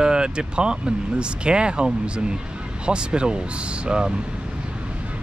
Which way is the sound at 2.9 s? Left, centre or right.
Right.